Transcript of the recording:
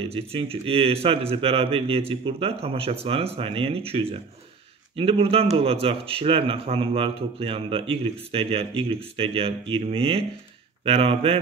Eləyəcəyik. Çünki sadəcə bərabər eləyəcəyik burada tamaşaçıların sayına, yəni 200-ə. İndi buradan da olacaq kişilərlə xanımları toplayanda y üstəgəl y üstəgəl 20 bərabər.